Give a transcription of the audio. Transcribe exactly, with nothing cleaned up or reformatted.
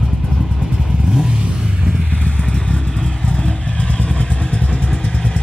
(no speech)